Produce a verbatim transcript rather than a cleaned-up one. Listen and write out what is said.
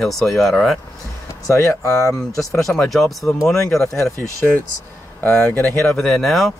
He'll sort you out, alright? So yeah, um, just finished up my jobs for the morning, got a, had a few shoots. Uh, I'm gonna head over there now.